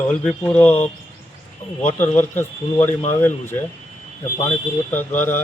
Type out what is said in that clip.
Vallabhipur water works ફૂલવાડીમાં આવેલું છે. એ પાણી પુરવઠા દ્વારા.